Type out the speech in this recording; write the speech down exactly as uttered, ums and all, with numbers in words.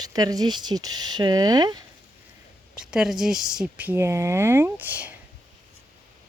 czterdzieści trzy, czterdzieści pięć.